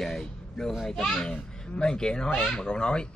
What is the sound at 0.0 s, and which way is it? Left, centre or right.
Vehicle, centre.